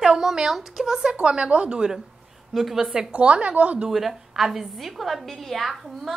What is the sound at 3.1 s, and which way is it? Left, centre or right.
Speech, right.